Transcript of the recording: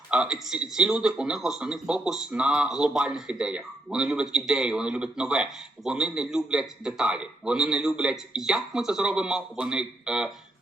Ці люди, у них основний фокус на глобальних ідеях. Вони люблять ідеї, вони люблять нове. Вони не люблять деталі. Вони не люблять, як ми це зробимо. Вони